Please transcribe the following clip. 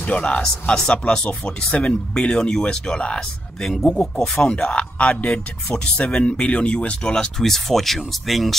Dollars, a surplus of 47 billion US dollars. The Google co-founder added 47 billion US dollars to his fortunes thanks